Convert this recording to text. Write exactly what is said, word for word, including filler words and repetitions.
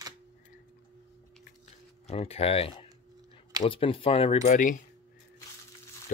Okay. Well, it's been fun, everybody.